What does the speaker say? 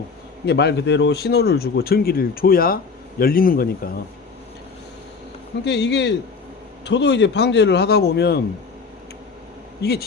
이게 말 그대로 신호를 주고 전기를 줘야 열리는 거니까. 그러니까 이게 저도 이제 방제를 하다 보면 이게.